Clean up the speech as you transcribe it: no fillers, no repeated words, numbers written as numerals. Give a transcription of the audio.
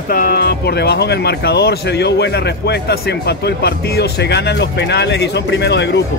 Está por debajo en el marcador, se dio buena respuesta, se empató el partido, se ganan los penales y son primeros de grupo.